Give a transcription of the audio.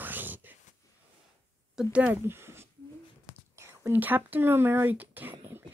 But then, when Captain America came,